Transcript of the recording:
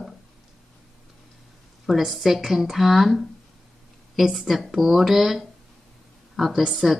For the second time, it's the border of the circle.